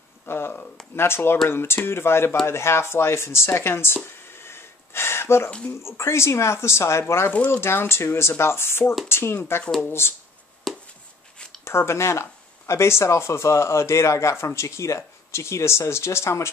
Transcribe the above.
Natural logarithm of 2 divided by the half-life in seconds. But crazy math aside, what I boiled down to is about 14 becquerels per banana. I based that off of data I got from Chiquita. Chiquita says just how much